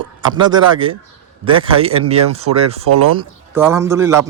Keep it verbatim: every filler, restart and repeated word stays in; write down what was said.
আপনাদের আগে দেখাই এনডিএম ফোরের ফলন। তো আলহামদুলিল্লাহ।